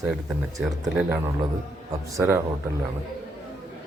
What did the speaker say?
സൈഡിൽ തന്നെ ചേർത്തലയിലാണുള്ളത്. അപ്സര ഹോട്ടലിലാണ്.